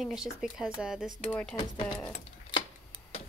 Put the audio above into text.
Think it's just because this door tends to